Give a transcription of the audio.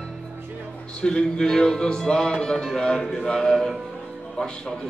Silindi yıldızlar da birer birer, başladı.